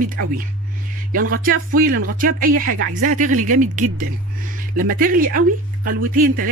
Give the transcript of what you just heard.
قوي، يا نغطيها بفويل نغطيها باي حاجة، عايزاها تغلي جامد جدا. لما تغلي قوي غلوتين.